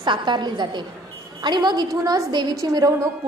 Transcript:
साकारली जाते आणि मग इथूनच देवीची मिरवणूक.